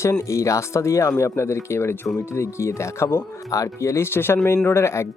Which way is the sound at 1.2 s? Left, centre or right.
Left.